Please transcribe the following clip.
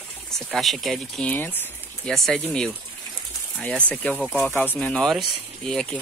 Essa caixa aqui é de 500 e essa é de 1000. Aí essa aqui eu vou colocar os menores e aqui